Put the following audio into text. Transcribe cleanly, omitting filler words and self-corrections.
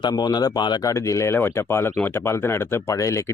എത്താൻ പോകുന്നത് പാലക്കാട് ജില്ലയിലെ ഒറ്റപ്പാലത്തിനടുത്ത് പഴയ.